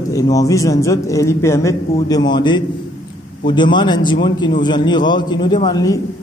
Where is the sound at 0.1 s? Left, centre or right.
Centre.